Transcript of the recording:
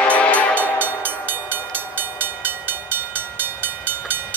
(no speech)